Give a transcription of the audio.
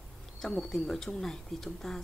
Trong mục tìm hiểu chung này thì chúng ta.